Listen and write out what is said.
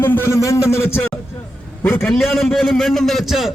പോലും വേണ്ടെന്ന് വെച്ച്, ഒരു കല്യാണം പോലും വേണ്ടെന്ന് വെച്ച്.